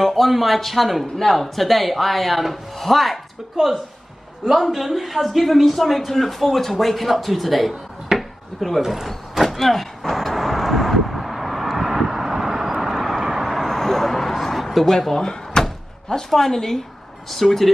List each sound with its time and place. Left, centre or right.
0.0 s a man's voice: centre
4.5 s a man's voice: centre
8.2 s chopping: centre
9.0 s vehicle: centre
11.1 s vehicle: centre
13.2 s vehicle: centre
13.5 s a sound: centre
14.9 s a woman's voice: centre
15.6 s door: left
16.3 s a woman's voice: centre